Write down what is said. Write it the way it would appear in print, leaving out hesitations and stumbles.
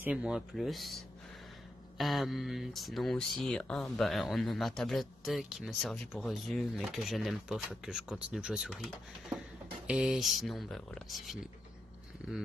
C'est moi plus. Sinon aussi, ah, ben, on a ma tablette qui m'a servi pour Ozu, mais que je n'aime pas, fait que je continue de jouer souris. Et sinon, ben voilà, c'est fini.